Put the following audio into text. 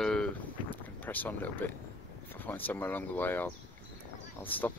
I can press on a little bit. If I find somewhere along the way, I'll stop.